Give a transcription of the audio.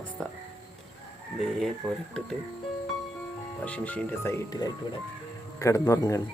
അവസ്ഥ. ഇതേപോലെ ഇട്ടിട്ട് വാഷിംഗ് മെഷീന്റെ സൈഡിലായിട്ട് ഇവിടെ കിടന്നുറങ്ങുകയാണ്.